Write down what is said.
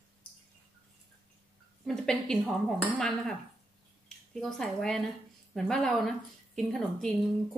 มันจะเป็นกลิ่นหอมของน้ำมันนะคะ ที่เขาใส่ไว้นะ เหมือนบ้านเรานะ กินขนมจีน